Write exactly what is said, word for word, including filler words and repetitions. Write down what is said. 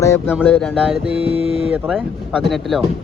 നമ്മൾ രണ്ടായിരത്തി എത്ര പതിനെട്ടിലോ.